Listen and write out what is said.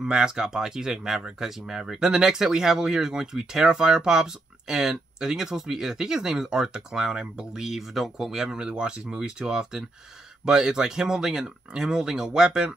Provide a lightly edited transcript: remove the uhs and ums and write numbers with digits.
Mascot Pop. I keep saying Maverick because he's Maverick. Then the next set we have over here is going to be Terrifier Pops. And I think it's supposed to be, I think his name is Art the Clown, I believe. Don't quote me. I haven't really watched these movies too often. But it's like him holding a weapon.